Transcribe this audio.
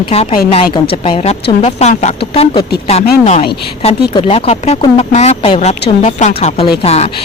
ค้าภายในก่อนจะไปรับชมรับฟังฝากทุกท่านกดติดตามให้หน่อย ท่านที่กดแล้วขอบพระคุณมากๆ ไปรับชมรับฟังข่าวกันเลยค่ะ